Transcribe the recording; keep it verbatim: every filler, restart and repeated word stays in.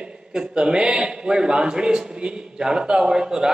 કે તમે કોઈ વાંઝણી સ્ત્રી જાણતા હોય તો.